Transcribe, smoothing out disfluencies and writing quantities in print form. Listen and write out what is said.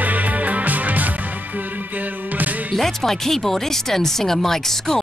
Led by keyboardist and singer Mike Score.